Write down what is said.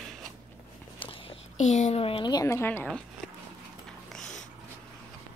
And we're gonna get in the car now.